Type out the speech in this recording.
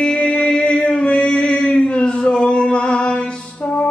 Here is all my story.